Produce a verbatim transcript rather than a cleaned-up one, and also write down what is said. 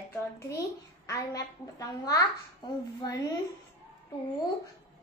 चौधरी। आज मैं आपको बताऊंगा वन टू।